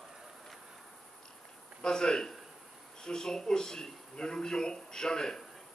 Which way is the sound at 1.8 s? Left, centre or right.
Centre.